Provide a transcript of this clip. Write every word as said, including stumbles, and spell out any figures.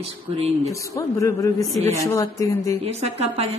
Ішіп көрейін деп. Дұрыс қой, біреу біреуге себепші Иә. болады дегендей. Ерсаг компания.